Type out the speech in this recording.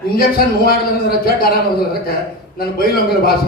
Injection ನೋವಾಗಲ್ಲ ಅಂದ್ರೆ ಜಡ್ ಆರಾಮ ಆಗೋದಿಲ್ಲ. ಅದಕ್ಕೆ ನನ್ನ ಬೈಲಹೊಂಗಲ ಭಾಷೆ.